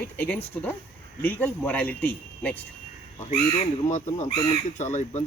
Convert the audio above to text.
Against to the legal morality. Next. ఆ hero, నిర్మాతను అంతకుముందుకే చాలా ఇబ్బంది.